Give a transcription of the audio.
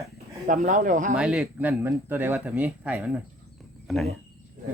ตำเล้าเร็วฮะ หมายเลขนั่นมันตัวใดว่าทำนี้ไทยมันน่ะ อันไหน